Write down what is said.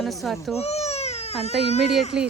ಸ್ವಾತು ಅಂತ ಇಮ್ಮಿಡಿಯೇಟ್ಲಿ.